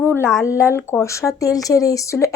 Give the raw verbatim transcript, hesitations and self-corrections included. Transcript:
পুরো লাল লাল কষা তেল ছেড়ে এসেছিলো।